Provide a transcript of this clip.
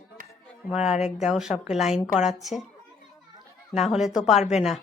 আমার আরেক দেওর সবকে লাইন করাচ্ছে, না হলে তো পারবে না।